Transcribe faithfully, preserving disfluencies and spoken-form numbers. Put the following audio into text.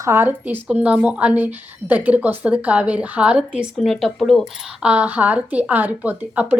హారతి తీసుకుందాము అని దగ్గరికి వస్తుంది కావేరి. హారతి తీసుకునేటప్పుడు ఆ హారతి ఆరిపోద్ది. అప్పుడు.